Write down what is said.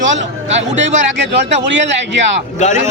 জল উঠাইবার আগে জলটা উড়িয়ে যায় গিয়া। গাড়ি।